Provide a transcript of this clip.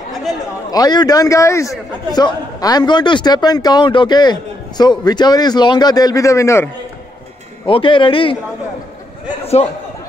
Are you done, guys? So I'm going to step and count, okay? So whichever is longer, they'll be the winner. Okay, ready? So.